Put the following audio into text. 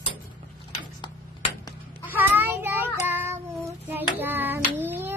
Hai kamu, kami.